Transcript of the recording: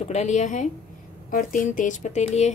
टुकड़ा लिया है और 3 तेज पत्ते लिए।